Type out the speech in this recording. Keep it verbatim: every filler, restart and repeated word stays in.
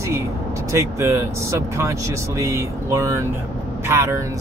Easy to take the subconsciously learned patterns.